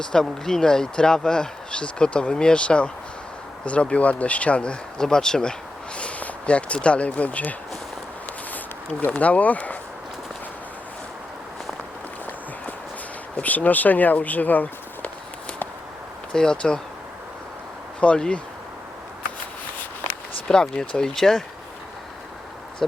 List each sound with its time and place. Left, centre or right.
0.0 s speech: centre
6.0 s a sound: left
6.7 s speech: centre
8.5 s speech: left
13.3 s speech: left
16.3 s speech: centre
18.0 s speech: centre
20.5 s speech: centre
22.8 s speech: centre